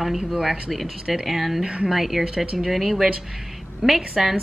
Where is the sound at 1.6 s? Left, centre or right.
Right.